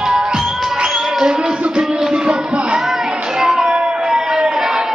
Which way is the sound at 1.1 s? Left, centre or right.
Right.